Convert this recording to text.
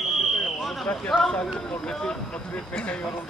Bırak yarım saattir forveti motive etmekten yoruldum.